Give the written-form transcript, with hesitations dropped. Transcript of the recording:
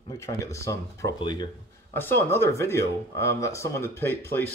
Let me try and get the sun properly here. I saw another video that someone had placed